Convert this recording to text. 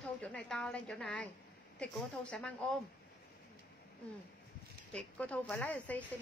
Thu chỗ này to lên chỗ này thì cô Thu sẽ mang ôm. Ừ. Thì cô Thu phải lấy size.